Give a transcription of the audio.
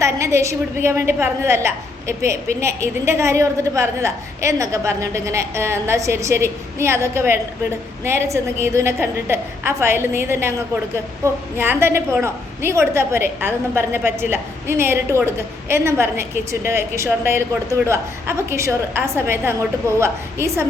തന്നെ ദേഷ്യം പിടിപ്പിക്കാൻ വേണ്ടി പറഞ്ഞതല്ല, പിന്നെ ഇതിന്റെ കാര്യം ഓർത്തിട്ട് പറഞ്ഞതാ എന്നൊക്കെ പറഞ്ഞുകൊണ്ട് ഇങ്ങനെ എന്നാൽ ശരി ശരി, നീ അതൊക്കെ വിട്, നേരെ ചെന്ന് ഗീതുവിനെ കണ്ടിട്ട് ആ ഫയൽ നീ തന്നെ അങ്ങ് കൊടുക്ക്. ഓ, ഞാൻ തന്നെ പോണോ? നീ കൊടുത്താൽ പോരെ? അതൊന്നും പറഞ്ഞാൽ പറ്റില്ല, നീ നേരിട്ട് കൊടുക്ക് എന്നും പറഞ്ഞ് കിഷോറിന്റെ കയ്യിൽ കൊടുത്തു വിടുക. അപ്പോൾ കിഷോർ ആ സമയത്ത് അങ്ങോട്ട് പോവുക. ഈ സമയം.